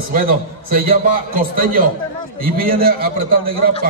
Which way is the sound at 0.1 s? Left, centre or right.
Right.